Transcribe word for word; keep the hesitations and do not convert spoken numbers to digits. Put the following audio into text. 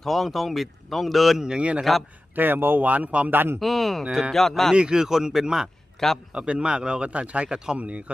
ท้องท้องบิดต้องเดินอย่างเงี้ยนะครับ แก้เบาหวานความดัน อืม นะฮะ สุดยอดมาก อันนี้คือคนเป็นมาก ครับ เอาเป็นมากเราก็ถ้าใช้กระท่อมนี่